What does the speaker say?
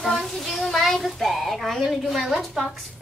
I'm going to do my book bag. I'm going to do my lunchbox.